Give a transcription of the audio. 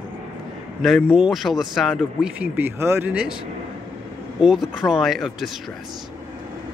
No more shall the sound of weeping be heard in it, or the cry of distress.